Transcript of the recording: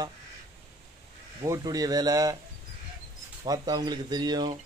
போட்டுடைய வேலை பார்த்தா உங்களுக்கு தெரியும்.